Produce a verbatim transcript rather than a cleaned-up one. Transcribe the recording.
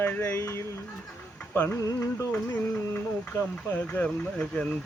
മഴയിൽ പണ്ടു നിൻമുഖം പകർന്നകൻ.